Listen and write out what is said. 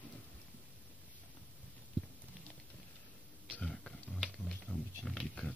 Так, у нас должна быть индикация.